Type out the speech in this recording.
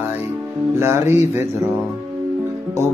La rivedrò.